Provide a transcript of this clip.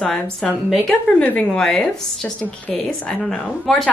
So I have some makeup removing wipes, just in case, I don't know. More